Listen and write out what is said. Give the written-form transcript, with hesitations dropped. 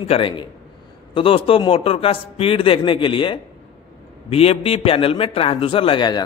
करेंगे। तो दोस्तों, मोटर का स्पीड देखने के लिए VFD panel में ट्रांसड्यूसर लगाया जाता।